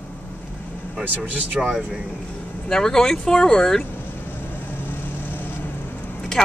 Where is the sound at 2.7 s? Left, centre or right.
Centre.